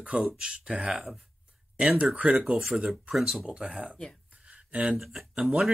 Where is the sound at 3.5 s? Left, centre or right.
Centre.